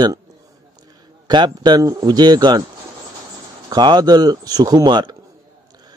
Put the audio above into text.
Captain Vijayakanth, Kadhal Sukumar.